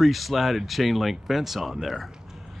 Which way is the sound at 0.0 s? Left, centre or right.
Centre.